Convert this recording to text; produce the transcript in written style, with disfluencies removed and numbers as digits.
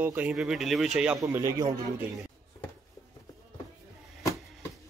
कहीं पे भी डिलीवरी चाहिए आपको मिलेगी, होम डिलीवरी देंगे।